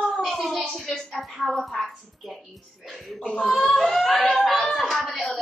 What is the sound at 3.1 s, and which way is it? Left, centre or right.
A woman's voice, centre.